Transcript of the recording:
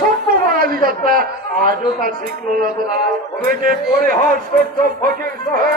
সভ্য বাঙালি যাত্রা আজও তা শিখল না তোরা। তুমি কি পরিহাস করছো ফকির সাহেব?